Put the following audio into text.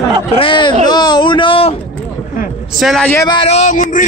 3, 2, 1. Se la llevaron, un ruido.